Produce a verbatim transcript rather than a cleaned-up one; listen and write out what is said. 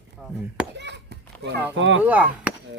อืม พอ เพื่อ